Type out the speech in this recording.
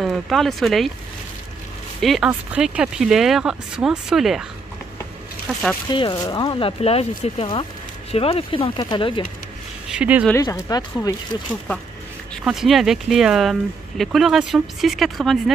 Par le soleil. Et un spray capillaire soin solaire. Ça c'est après hein, la plage, etc. Je vais voir le prix dans le catalogue. Je suis désolée, j'arrive pas à trouver, je le trouve pas. Je continue avec les colorations. 6,99.